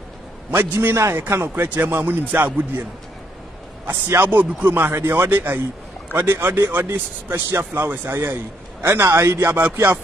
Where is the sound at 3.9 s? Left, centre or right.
Right.